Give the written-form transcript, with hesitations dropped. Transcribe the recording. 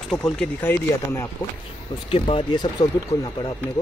तो खोल के दिखाई दिया था मैं आपको। उसके बाद ये सब सर्किट खोलना पड़ा अपने को।